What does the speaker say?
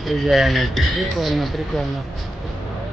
Хозяина. Прикольно, прикольно.